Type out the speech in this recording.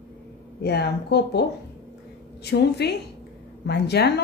ya mkopo, chumvi, manjano.